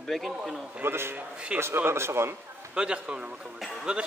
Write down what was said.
בגין, כאילו. השרון. לא יודע איך קוראים למקום הזה.